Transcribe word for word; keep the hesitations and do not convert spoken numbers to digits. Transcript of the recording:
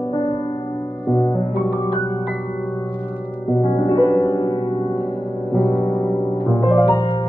(no speech)